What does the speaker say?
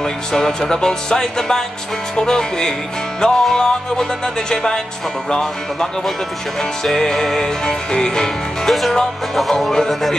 So a terrible sight, the banks were torn away. No longer will the Nelly Banks from a wrong, no longer will the fishermen say, hey, hey, there's a rum in the hole of the Nelly.